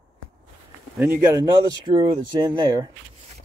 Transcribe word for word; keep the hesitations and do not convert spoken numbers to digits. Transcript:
Then you got another screw that's in there.